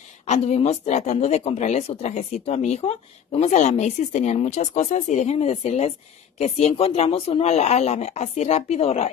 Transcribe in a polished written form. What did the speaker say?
Anduvimos tratando de comprarle su trajecito a mi hijo. Fuimos a la Macy's, tenían muchas cosas y déjenme decirles que sí encontramos uno así rápido.